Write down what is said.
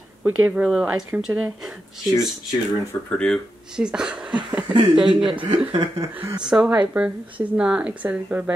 We gave her a little ice cream today. She was rooting for Purdue. She's dang it. So hyper. She's not excited to go to bed.